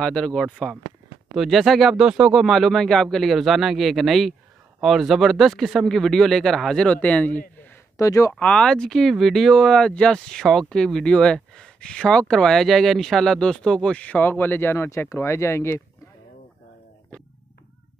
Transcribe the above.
बहादुर goat farm. तो जैसा कि आप दोस्तों को मालूम है कि आपके लिए रोज़ाना की एक नई और ज़बरदस्त किस्म की वीडियो लेकर हाज़िर होते हैं जी। तो जो आज की वीडियो है, जस्ट शौक़ की वीडियो है, शौक़ करवाया जाएगा इंशाल्लाह। दोस्तों को शौक़ वाले जानवर चेक करवाए जाएंगे।